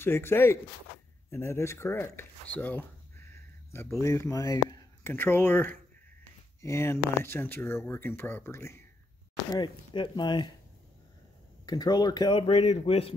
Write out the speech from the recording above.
6, 8, and that is correct. So I believe my controller and my sensor are working properly. All right, got my controller calibrated with